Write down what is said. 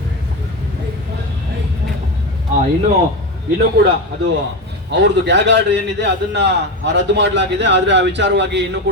ಇನ್ನೂ ಕೂಡ ಅದು ಅವ್ರದ್ದು ಗ್ಯಾಗ್ ಆರ್ಡರ್ ಏನಿದೆ ಅದನ್ನ ರದ್ದು ಮಾಡಲಾಗಿದೆ. ಆದ್ರೆ ಆ ವಿಚಾರವಾಗಿ ಇನ್ನೂ ಕೂಡ.